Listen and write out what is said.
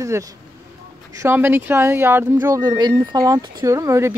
Şu an ben İkra'ya yardımcı oluyorum. Elini falan tutuyorum. Öyle.